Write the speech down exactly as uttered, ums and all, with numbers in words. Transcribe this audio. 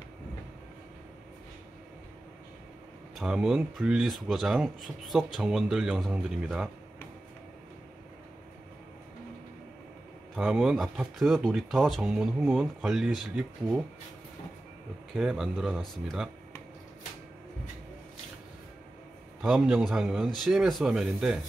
다음은 분리수거장 숲속 정원들 영상들입니다. 다음은 아파트 놀이터 정문 후문 관리실 입구 이렇게 만들어 놨습니다. 다음 영상은 씨엠에스 화면인데